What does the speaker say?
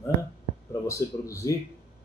né, para você produzir.